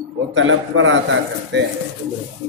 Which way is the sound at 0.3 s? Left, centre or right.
Right.